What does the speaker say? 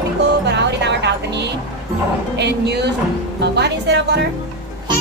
But out in our balcony and use what instead of water?